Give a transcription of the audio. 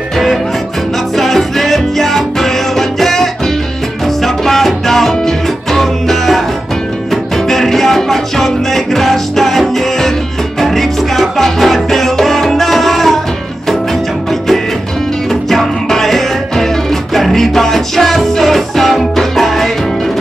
12 лет я был одет, западал Гиббона. Теперь я почетный гражданин Карибского Вавилона. Ямбае, ямбае, Кариба часу сам пытай.